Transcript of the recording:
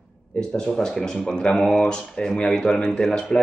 Estas hojas que nos encontramos muy habitualmente en las playas.